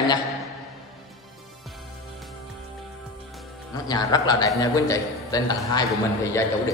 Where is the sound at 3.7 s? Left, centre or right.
Centre.